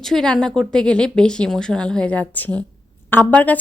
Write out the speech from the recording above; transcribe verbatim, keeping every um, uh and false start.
কিছুই রান্না করতে গেলে বেশি ইমোশনাল হয়ে যাচ্ছি। আব্বার কাছে।